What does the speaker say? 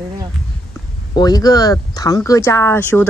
我一个堂哥家修的。